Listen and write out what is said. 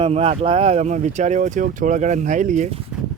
અમે આટલા આવ્યા, અમે વિચાર એવો થયો કે થોડા ઘણા નાહી લઈએ.